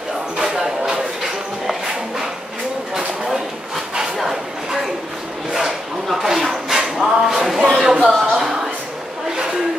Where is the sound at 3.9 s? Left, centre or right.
Centre.